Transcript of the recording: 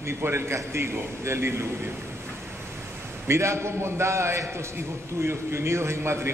Ni por el castigo del diluvio. Mira con bondad a estos hijos tuyos que unidos en matrimonio.